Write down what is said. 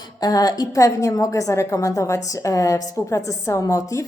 I pewnie mogę zarekomendować współpracę z SEOmotiv.